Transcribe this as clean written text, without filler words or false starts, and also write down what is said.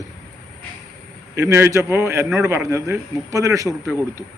എന്ന് ചോദിച്ചപ്പോൾ എന്നോട് പറഞ്ഞത് 30 ലക്ഷം റുപ്യ കൊടുത്തു.